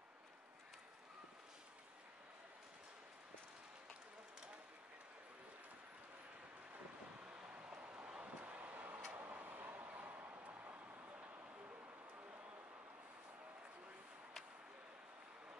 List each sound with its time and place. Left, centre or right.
7.2 s vehicle: right
7.8 s a sound: right
8.2 s vehicle: right
9.3 s tick-tock: right
9.8 s a sound: right
10.6 s vehicle: right